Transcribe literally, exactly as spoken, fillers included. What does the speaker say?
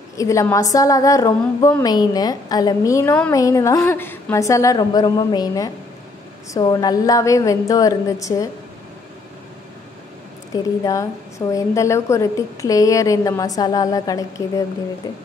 இதில் மசாலா தான் ரொம்ப மெயினு. அதில் மீனும் மெயினு தான், மசாலா ரொம்ப ரொம்ப மெயினு. ஸோ நல்லாவே வெந்தும் இருந்துச்சு, தெரியுதா? ஸோ எந்த அளவுக்கு ஒரு திக் லேயர் இந்த மசாலாலாம் கிடைக்கிது அப்படின்ட்டு.